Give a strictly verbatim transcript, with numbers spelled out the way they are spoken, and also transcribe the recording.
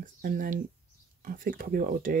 And then I think probably what I'll do